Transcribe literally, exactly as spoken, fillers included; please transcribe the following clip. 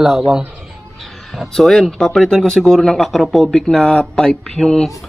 Kalawang. So ayun, papalitan ko siguro ng Akrapovic na pipe yung.